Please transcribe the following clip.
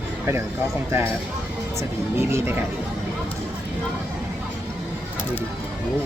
ก็เดี๋ยวก็คงจะ สวีวีวีไปไก่ ดูดิโอ้